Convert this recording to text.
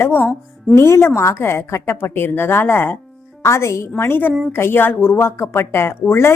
நீளமாக கட்டப்பட்டிருந்ததால அதை மனிதன் கையால் உருவாக்கப்பட்ட.